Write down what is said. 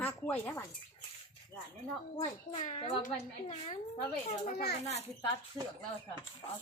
มาคุยแล้วบัด หลานนี่เนาะ คุย แต่ว่ามัน ถ้าเวทเราก็พัฒนาที่ตัดเชือกแล้วค่ะเอา